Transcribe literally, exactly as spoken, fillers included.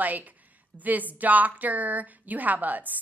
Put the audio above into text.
Like this doctor, you have a